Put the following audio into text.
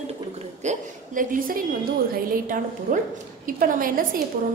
கொடுக்குறதுக்கு இந்த கிளிசரின் வந்து ஒரு ஹைலைட்டான பொருள். இப்போ நம்ம என்ன செய்ய போகிறோம்?